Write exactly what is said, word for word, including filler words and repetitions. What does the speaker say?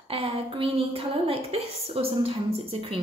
a greeny colour like this, or sometimes it's a cream.